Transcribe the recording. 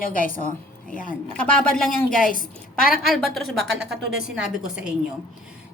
Nyo guys, oh. Ayan. Nakababad lang yan guys. Parang albatros ba? Katulad sinabi ko sa inyo.